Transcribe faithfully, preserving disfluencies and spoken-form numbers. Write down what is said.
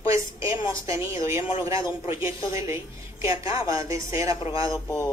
Pues hemos tenido y hemos logrado un proyecto de ley que acaba de ser aprobado por